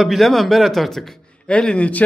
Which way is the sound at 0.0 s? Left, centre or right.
Centre.